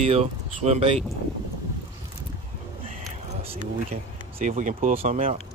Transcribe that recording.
Swimbait. See if we can pull some out.